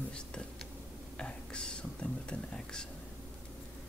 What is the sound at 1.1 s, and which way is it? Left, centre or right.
Speech, centre.